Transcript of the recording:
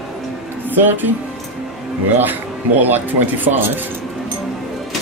30? Well, more like 25.